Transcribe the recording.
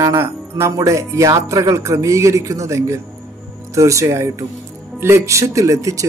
നമ്മുടെ യാത്രകൾ ക്രമീകരിക്കുന്നതെങ്കിൽ തീർച്ചയായിട്ടും ലക്ഷ്യത്തിൽ.